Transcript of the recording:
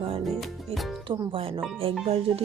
কাৰণে একদম ভয়ানক। একবাৰ যদি।